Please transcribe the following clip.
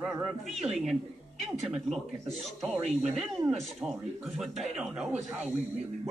Revealing and intimate look at the story within the story. Because what they don't know is how we really